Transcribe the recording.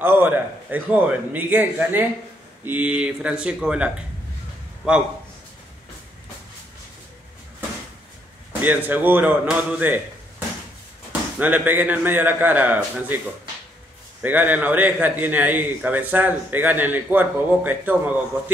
Ahora, el joven Miguel Cané y Francisco Velázquez. Wow. Bien seguro, no dudé. No le pegué en el medio de la cara, Francisco. Pegale en la oreja, tiene ahí cabezal, pegale en el cuerpo, boca, estómago, costilla.